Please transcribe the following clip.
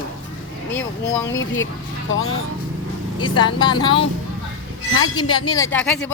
มีบักม่วงมีพริกของ อีสานบ้านเฮา หากินแบบนี้แหละจ้ะใครสิ